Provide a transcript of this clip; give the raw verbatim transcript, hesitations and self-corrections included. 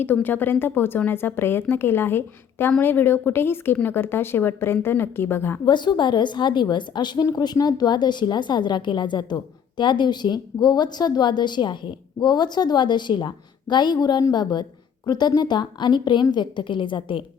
तुमच्यापर्यंत पोहोचवण्याचा प्रयत्न केला आहे, त्यामुळे व्हिडिओ कुठेही स्किप न करता शेवटपर्यंत नक्की बघा. वसुबारस हा दिवस अश्विन कृष्ण द्वादशीला साजरा केला जातो. त्या दिवशी गोवत्स द्वादशी आहे. गोवत्स द्वादशीला गाई गुरांबाबत कृतज्ञता आणि प्रेम व्यक्त केले जाते.